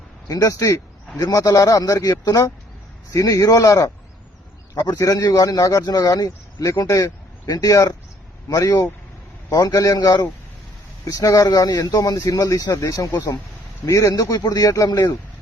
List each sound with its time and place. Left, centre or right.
0.3 s speech: left